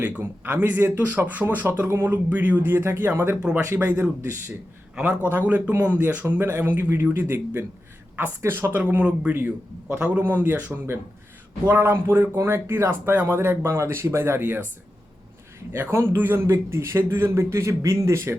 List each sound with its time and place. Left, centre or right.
0.2 s a man's voice: right
15.7 s a man's voice: right